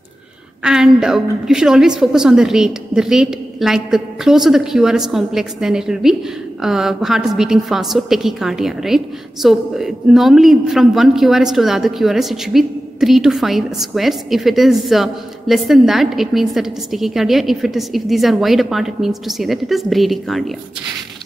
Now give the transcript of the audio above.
And you should always focus on the rate. The rate, like the closer the QRS complex, then it will be heart is beating fast, so tachycardia, right? So normally from one QRS to the other QRS, it should be 3 to 5 squares. If it is less than that, it means that it is tachycardia. If these are wide apart, it means to say that it is bradycardia.